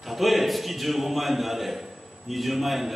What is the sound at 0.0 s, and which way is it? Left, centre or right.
A man's voice, centre.